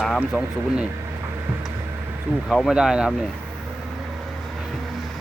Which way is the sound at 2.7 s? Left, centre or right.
Centre.